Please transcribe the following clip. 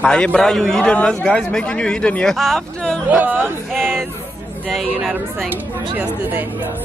Hi, bro, you hidden. This guy's making you hidden here. After long ass day, you know what I'm saying? Cheers to that.